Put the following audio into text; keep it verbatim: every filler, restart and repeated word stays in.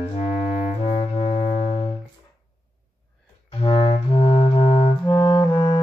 (no speech)